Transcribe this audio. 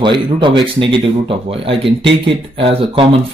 Y, root of x negative root of y, I can take it as a common